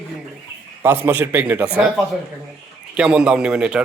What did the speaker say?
5 মাসের প্রেগনেন্ট আছে। হ্যাঁ, 5 মাসের প্রেগনেন্ট। কেমন দাম নেবেন এটার?